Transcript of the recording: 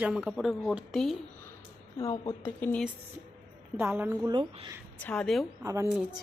জামা কাপড়ে ভর্তি, ওপর থেকে নিয়ে দালানগুলো, ছাদেও আবার নিচে।